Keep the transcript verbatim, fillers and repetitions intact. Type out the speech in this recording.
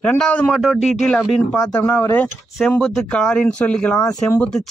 ரெண்டாவது மாட்டோட டீட்டெயில் அப்படின்னு பார்த்தோம்னா ஒரு செம்புத்து காரின்னு சொல்லிக்கலாம். செம்புத்து.